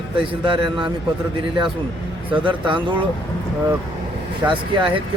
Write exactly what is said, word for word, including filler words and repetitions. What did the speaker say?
तहसीलदार यांना आम्ही पत्र दिलेले असून सदर तांदूळ अ, शासकीय आहेत.